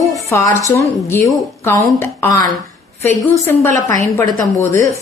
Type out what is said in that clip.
Fortune, give, count on. Fegu சிம்பலை பயன்படுத்தும் போது.